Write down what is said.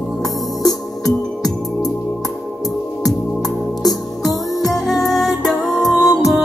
Có lẽ đâu.